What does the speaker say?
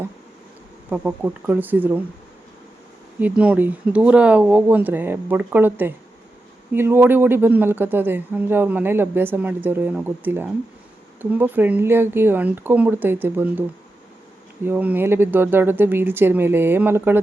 ಪಾಪ ಕೊಟ್ಟು ಕಳಿಸಿದ್ರು. ಇದು ನೋಡಿ, ದೂರ ಹೋಗು ಅಂದರೆ ಬಡ್ಕೊಳ್ಳುತ್ತೆ, ಇಲ್ಲಿ ಓಡಿ ಓಡಿ ಬಂದು ಮಲ್ಕೋತದೆ. ಅಂದರೆ ಅವ್ರ ಮನೇಲಿ ಅಭ್ಯಾಸ ಮಾಡಿದವರು ಏನೋ ಗೊತ್ತಿಲ್ಲ, ತುಂಬ ಫ್ರೆಂಡ್ಲಿಯಾಗಿ ಅಂಟ್ಕೊಂಬಿಡ್ತೈತೆ ಬಂದು. ಅಯ್ಯೋ, ಮೇಲೆ ಬಿದ್ದು ಒದ್ದಾಡುತ್ತೆ, ವೀಲ್ ಚೇರ್ ಮೇಲೆ ಮಲ್ಕೊಳ್ಳುತ್ತೆ.